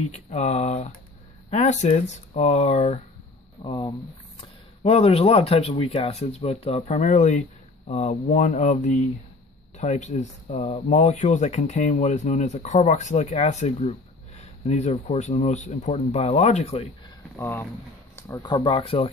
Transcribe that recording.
Weak acids are, well, there's a lot of types of weak acids, but primarily one of the types is molecules that contain what is known as a carboxylic acid group. And these are, of course, the most important biologically, are carboxylic